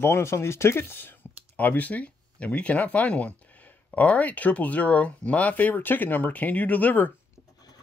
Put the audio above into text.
Bonus on these tickets, obviously, and we cannot find one. All right, 000, my favorite ticket number. Can you deliver?